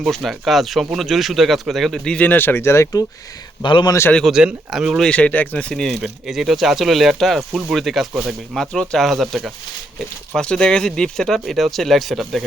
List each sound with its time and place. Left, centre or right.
0.0 s speech: centre; by 3.0 s left
3.6 s speech: left
4.3 s speech: centre
4.9 s speech: centre
10.3 s speech: centre